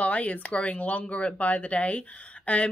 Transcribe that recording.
Is growing longer by the day.